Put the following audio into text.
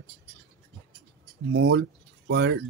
mole per।